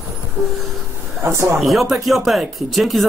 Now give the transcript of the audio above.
A co mam? Jopek, Jopek, dzięki za